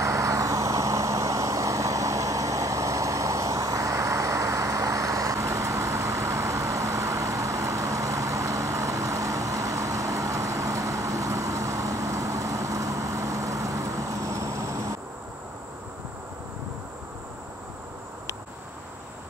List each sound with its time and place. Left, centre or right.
0.0 s vehicle: right